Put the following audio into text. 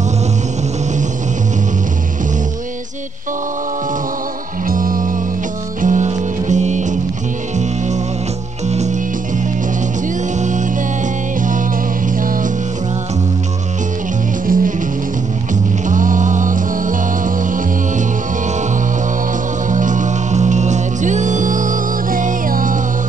Who is it for? All the lonely people. Where do they all come from? All the lonely people. Where do they all